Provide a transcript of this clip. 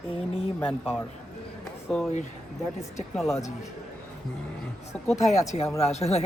Any man power. So that is technology. So কোথায় আছি আমরা আসলে?